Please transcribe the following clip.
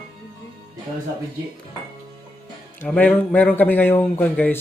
Ito sa PG. Mayroon kami ngayong kwan guys.